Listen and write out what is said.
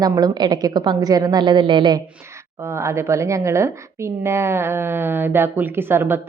നമ്മളും ഇടയ്ക്കൊക്കെ പങ്കുചേരുന്നത് നല്ലതല്ലേ അല്ലേ? അപ്പോൾ അതേപോലെ ഞങ്ങൾ പിന്നെ ഇതാ കുലുക്കി സർബത്ത്.